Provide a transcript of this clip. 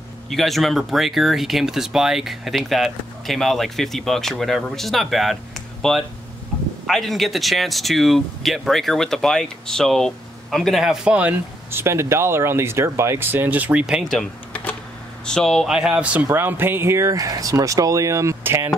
You guys remember Breaker? He came with his bike. I think that came out like 50 bucks or whatever, which is not bad. But I didn't get the chance to get Breaker with the bike, so I'm gonna have fun, spend $1 on these dirt bikes and just repaint them. So I have some brown paint here, some Rust-Oleum, tan.